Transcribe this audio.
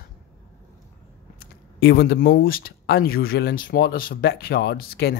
Even the most unusual and smallest of backyards can